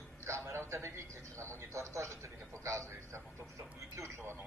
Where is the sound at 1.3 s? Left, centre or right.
Right.